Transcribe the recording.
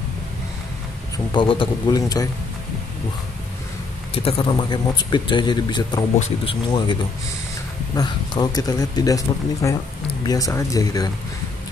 Sumpah gue takut guling coy. Wah, kita karena pakai mod speed coy, jadi bisa terobos gitu semua gitu. Nah, kalau kita lihat di dashboard ini kayak biasa aja gitu kan.